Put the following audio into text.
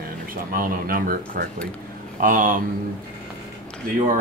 Or something. I don't know, number it correctly. The URL.